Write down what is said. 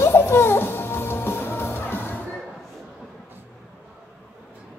節。